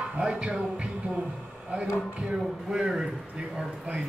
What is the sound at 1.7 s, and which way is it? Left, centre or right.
Speech, right.